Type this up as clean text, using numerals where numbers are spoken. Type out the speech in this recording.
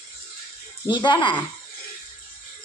நீ தானே?